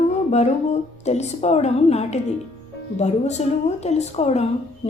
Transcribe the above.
బరువు తెలిసిపోవడం నాటిది, బరువు సులువు తెలుసుకోవడం.